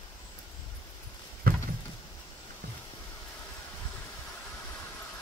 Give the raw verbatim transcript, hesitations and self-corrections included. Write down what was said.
(no speech)